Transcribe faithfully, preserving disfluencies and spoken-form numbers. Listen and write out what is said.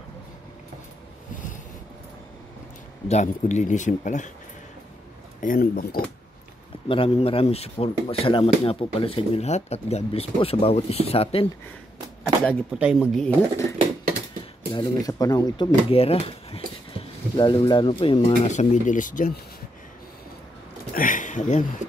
Dami ko linisin pala. Ayan ang bangko. At maraming maraming support. Salamat nga po pala sa inyo lahat. At God bless po sa bawat isa sa atin. At lagi po tayo mag-iingat. Lalo nga sa panahon ito, may gera. Lalo-lalo po yung mga nasa Middle East dyan. Ayan.